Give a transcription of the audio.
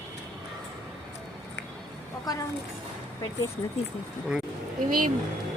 ఒక రెండు పెట్టేసిన, తీసేసిన. ఇవి.